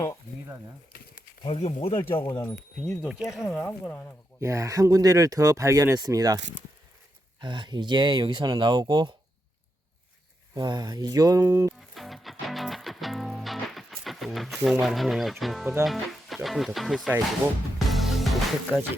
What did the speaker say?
비닐아냐? 발견 못할 짜고 나는 비닐도 쬐까는 아무거나 하나 갖고. 야, 한 군데를 더 발견했습니다. 아, 이제 여기서는 나오고, 와, 이 정도 주먹만 하네요. 주먹보다 조금 더 큰 사이즈고, 밑에까지.